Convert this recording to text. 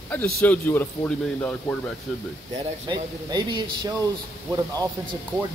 I just showed you what a $40 million quarterback should be. That actually might be the Maybe it shows what an offensive coordinator.